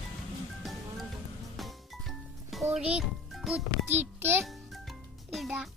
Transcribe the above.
കുഴി കുത്തിയിട്ട് ഇടാം.